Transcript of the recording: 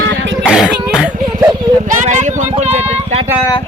বাড়ি গিয়ে ফোন করবে। টাটা।